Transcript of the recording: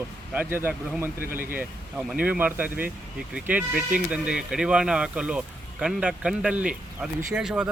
ರಾಜ್ಯದ ಗೃಹ ಮಂತ್ರಿಗಳಿಗೆ ನಾವು ಮನವಿ ಮಾಡ್ತಾ ಇದ್ವಿ. ಈ ಕ್ರಿಕೆಟ್ ಬೆಟ್ಟಿಂಗ್ ದಂಧೆಗೆ ಕಡಿವಾಣ ಹಾಕಲು ಕಂಡ ಕಂಡಲ್ಲಿ ಅದು ವಿಶೇಷವಾದ.